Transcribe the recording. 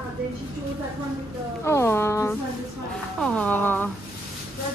Then she chose that one with the Oh. This one. Oh.